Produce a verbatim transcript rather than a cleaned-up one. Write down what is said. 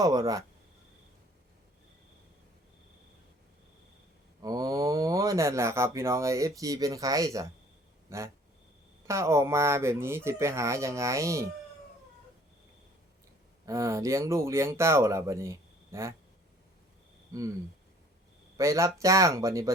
บ่ว่า โอ้นั่นแหละครับพี่น้องไอ FC เป็นใครสะนะ ถ้าออกมาแบบนี้จะไปหายังไง อ่าเลี้ยงลูกเลี้ยงเต้าล่ะบัดนี้นะ อืม ไปรับจ้างบัดนี้